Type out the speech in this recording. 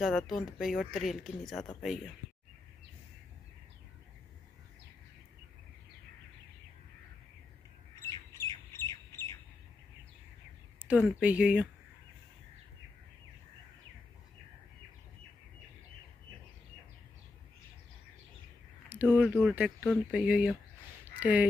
ज़्यादा धुंध पई और तरेल किन्नी ज़्यादा पई है। धुंध पई हुई है। दूर दूर तक धुंध पई हुई है। ते।